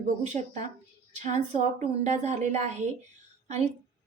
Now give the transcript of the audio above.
बघू शकता, छान सॉफ्ट उंडा झालेला आहे आणि.